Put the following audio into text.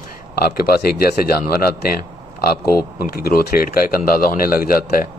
आपके पास एक जैसे जानवर आते हैं, आपको उनकी ग्रोथ रेट का एक अंदाज़ा होने लग जाता है।